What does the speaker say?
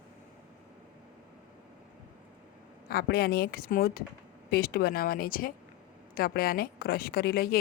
આપણે આની એક સ્મૂથ પેસ્ટ બનાવવાની છે, તો આપણે આને ક્રશ કરી લઈએ.